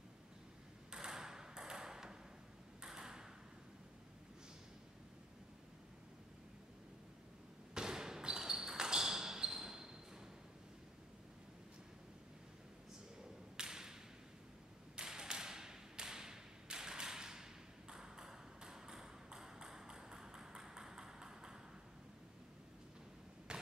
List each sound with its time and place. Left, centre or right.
0.9 s ping: centre
7.7 s basketball bounce: centre
13.6 s tap: centre
15.0 s tap: centre
23.5 s a sound: right